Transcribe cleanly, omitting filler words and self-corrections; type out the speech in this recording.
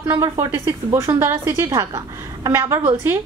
Number 46, Bashundhara city, Dhaka. আমি আবার বলছি,